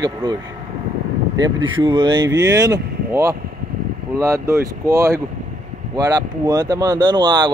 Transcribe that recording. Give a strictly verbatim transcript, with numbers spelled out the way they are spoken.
Por hoje. Tempo de chuva vem vindo, ó. Pro lado dois córregos. O Arapuã tá mandando água.